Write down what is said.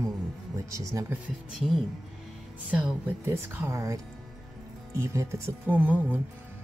Move, which is number 15. So with this card, even if it's a full moon,